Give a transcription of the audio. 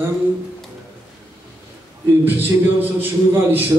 Tam przedsiębiorcy otrzymywali środki.